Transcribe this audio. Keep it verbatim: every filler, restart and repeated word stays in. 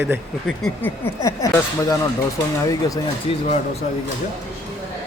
સરસ મજાનો ઢોસો અહીંયા આવી ગયો છે. અહીંયા ચીઝવાળા ઢોસા આવી ગયા છે.